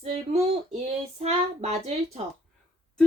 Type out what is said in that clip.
쓸무 일사 맞을 적.